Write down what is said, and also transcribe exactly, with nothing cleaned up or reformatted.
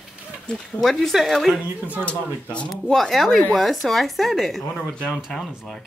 What did you say, Ellie? Are you concerned about McDonald's? Well, Ellie was, so I said it. I wonder what downtown is like.